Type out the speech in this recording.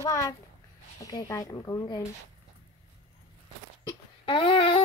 Survived. Okay, guys, I'm going in.